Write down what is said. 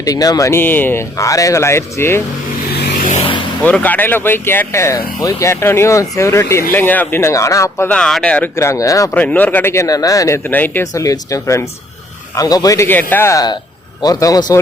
கேட்டிங்கன்னா மணி 6:15 ஆயிடுச்சு. ஒரு கடையில் போய் கேட்டேன். போய் கேட்டோனையும் செவரொட்டி இல்லைங்க அப்படின்னாங்க. ஆனால் அப்போ தான் ஆடை அறுக்குறாங்க. அப்புறம் இன்னொரு கடைக்கு என்னென்னா நேற்று நைட்டே சொல்லி வச்சுட்டேன் ஃப்ரெண்ட்ஸ். அங்கே போயிட்டு கேட்டால் ஒருத்தவங்க.